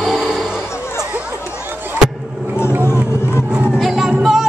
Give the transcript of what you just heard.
El amor.